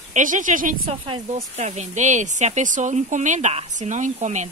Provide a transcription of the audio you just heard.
E, gente, a gente só faz doce para vender se a pessoa encomendar. Se não encomendar,